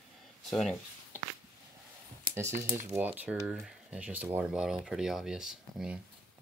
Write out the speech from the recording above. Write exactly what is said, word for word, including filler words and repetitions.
So anyways, this is his water. It's just a water bottle, pretty obvious. I mean,